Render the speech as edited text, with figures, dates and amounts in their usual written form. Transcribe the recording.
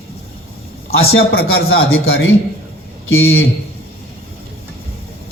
अशा प्रकारचा अधिकारी की.